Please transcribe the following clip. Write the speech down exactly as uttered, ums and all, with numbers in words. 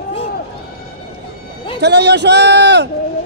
चलो योशुआ।